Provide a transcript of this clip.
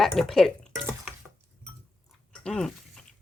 เดี๋ยวเผ็ด